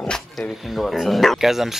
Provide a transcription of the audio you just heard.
Okay, we can go outside. Guys, I'm